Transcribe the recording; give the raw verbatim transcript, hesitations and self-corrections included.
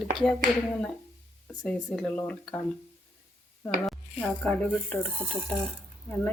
കുലുക്കിയാൽ കുലുങ്ങുന്ന സൈസിലുള്ള ഉറക്കാണ്. ആ കടുക് ഇട്ട് കൊടുത്തിട്ടാ എണ്ണ.